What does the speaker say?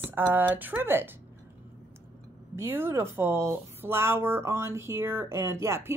Trivet. Beautiful flower on here. And yeah,